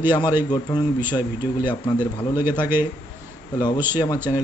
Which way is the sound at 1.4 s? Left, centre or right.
Centre.